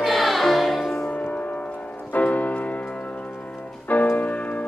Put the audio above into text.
Nice.